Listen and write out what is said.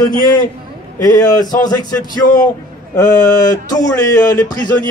Et sans exception, tous les prisonniers.